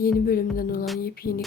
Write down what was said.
Yeni bölümden olan yepyeni